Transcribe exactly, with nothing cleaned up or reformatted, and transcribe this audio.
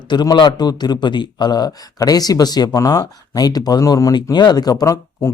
Tirumala to Tirupati அதில் கடைசி bus எப்போனா நைட்டு பதினோரு மணிக்குங்க. அதுக்கப்புறம்.